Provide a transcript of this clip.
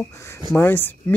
Mas